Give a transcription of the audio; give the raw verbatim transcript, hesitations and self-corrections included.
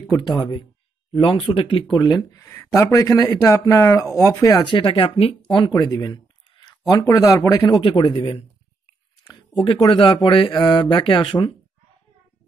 করতে হবে। Long শুটে click করলেন, তারপর এখানে এটা আপনার অফ হয়ে আছে, এটাকে আপনি অন করে দিবেন। অন করে দেওয়ার পরে এখানে ওকে করে দিবেন। ওকে করে দেওয়ার পরে ব্যাকে আসুন।